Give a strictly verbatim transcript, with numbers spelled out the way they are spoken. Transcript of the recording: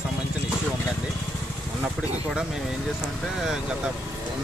సంబంధించిన ఇష్యూ ఉందండి. ఉన్నప్పటికీ కూడా మేము ఏం చేసామంటే గత.